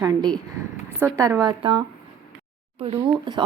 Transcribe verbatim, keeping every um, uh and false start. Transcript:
So తర్వాత ఇప్పుడు.